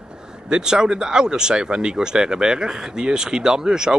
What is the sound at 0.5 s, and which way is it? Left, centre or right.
A man's voice, centre.